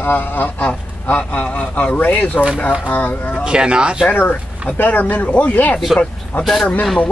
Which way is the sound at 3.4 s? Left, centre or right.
Centre.